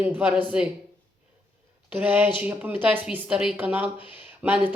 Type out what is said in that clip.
Два рази. До речі, я пам'ятаю свій старий канал. У мене